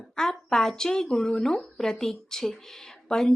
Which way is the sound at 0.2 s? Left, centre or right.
Centre.